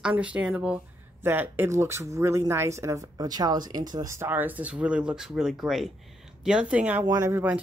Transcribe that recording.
Understandable that it looks really nice, and if a child is into the stars, this really looks really great. The other thing I want everyone